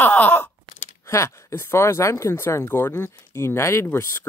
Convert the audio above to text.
Ha! As far as I'm concerned, Gordon, United were screwed.